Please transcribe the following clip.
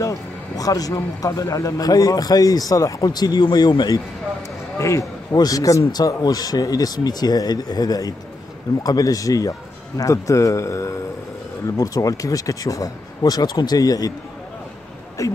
وخرجنا مقابله على ما خي صلاح، قلتي اليوم يوم عيد. عيد. واش الا سميتيها عيد، هذا عيد، المقابلة الجاية ضد البرتغال كيفاش كتشوفها؟ واش غتكون حتى هي عيد؟